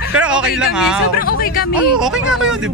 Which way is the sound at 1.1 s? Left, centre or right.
Left.